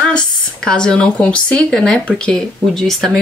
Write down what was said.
Mas, caso eu não consiga, né, porque o dia está meio